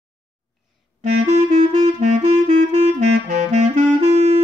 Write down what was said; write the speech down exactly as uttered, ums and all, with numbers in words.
(no speech)